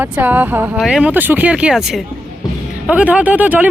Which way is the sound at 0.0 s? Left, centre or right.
Centre.